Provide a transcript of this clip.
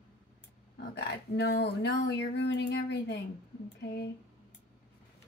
Oh God, no, no, you're ruining everything. Okay.